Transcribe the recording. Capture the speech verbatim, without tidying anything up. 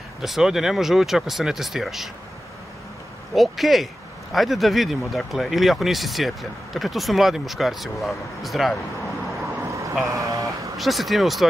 Da se ovdje ne može ući ako se ne testiraš. Ok, ajde da vidimo, dakle, ili ako nisi cijepljen. Dakle, to su mladi muškarci uglavnom, zdravi. A šta se time u stvari